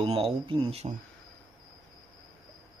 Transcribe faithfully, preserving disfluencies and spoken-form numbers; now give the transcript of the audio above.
有毛病是。